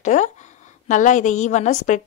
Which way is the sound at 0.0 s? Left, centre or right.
Left.